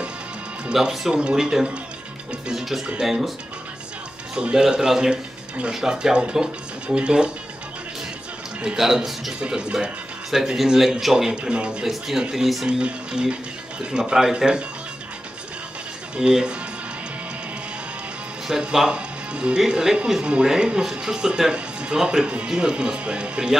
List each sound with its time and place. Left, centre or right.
0.7 s speech: centre
3.0 s speech: centre
4.4 s speech: centre
8.6 s a man's voice: centre
9.4 s speech: centre
12.6 s speech: centre
16.2 s speech: centre
18.5 s speech: centre